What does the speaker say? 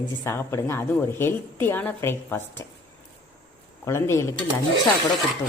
செஞ்சு சாப்பிடுங்க. அது ஒரு ஹெல்த்தியான பிரேக்ஃபாஸ்ட்டு. குழந்தைகளுக்கு லஞ்சாக கூட கொடுத்து.